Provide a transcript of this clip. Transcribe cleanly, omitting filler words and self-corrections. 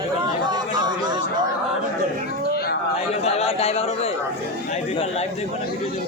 Driver হবে। Live দেখবে না ভিডিও?